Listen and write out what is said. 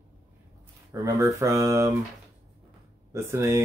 Remember from listening